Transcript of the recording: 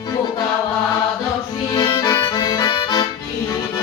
Pukała do drzwi. I